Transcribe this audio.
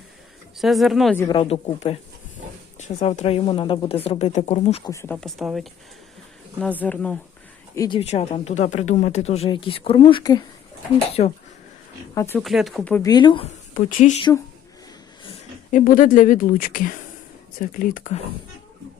Все зерно зібрав докупи. Ще завтра йому треба буде зробити кормушку сюди поставити на зерно. І дівчатам туди придумати теж якісь кормушки. І все. А цю клітку побілю, почищу. І буде для відлучки ця клітка.